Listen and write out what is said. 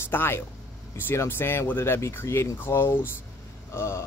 Style. You see what I'm saying? Whether that be creating clothes,